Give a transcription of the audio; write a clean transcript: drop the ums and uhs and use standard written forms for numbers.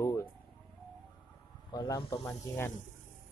Kolam pemancingan.